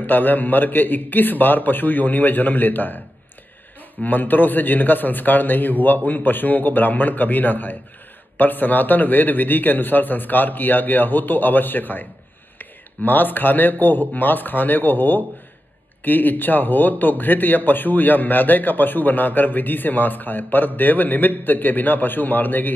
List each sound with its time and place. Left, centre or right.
0.0 s speech: left
4.0 s speech: left